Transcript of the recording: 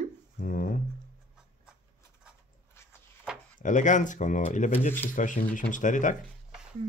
No. Elegancko, no. Ile będzie? 384, tak?